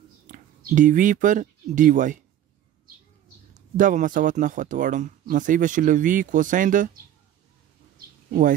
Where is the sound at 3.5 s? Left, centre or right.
Right.